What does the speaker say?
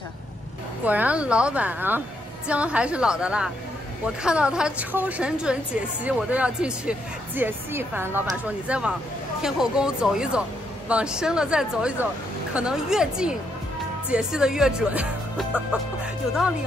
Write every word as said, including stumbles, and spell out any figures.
果然，老板啊，姜还是老的辣。我看到他超神准解析，我都要进去解析一番。老板说：“你再往天后宫走一走，往深了再走一走，可能越近解析的越准。”有道理。